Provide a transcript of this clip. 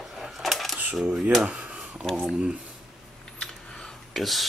So yeah, guess.